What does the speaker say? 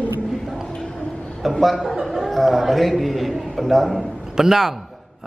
Tempat lahir di Pendang. Pendang.